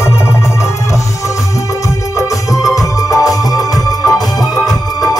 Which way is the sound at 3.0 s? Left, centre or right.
Left.